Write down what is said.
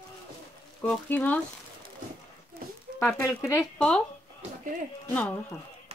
Cogimos papel crespo. ¿Qué? No, deja.